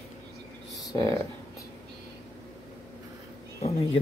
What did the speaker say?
Certo. Dona.